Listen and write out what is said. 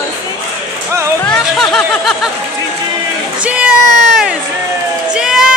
Cheers! Cheers!